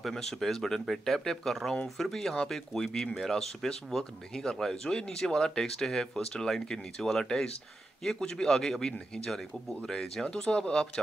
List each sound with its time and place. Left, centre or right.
0.0 s speech: centre